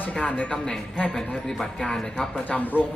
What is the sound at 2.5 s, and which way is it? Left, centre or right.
Speech, left.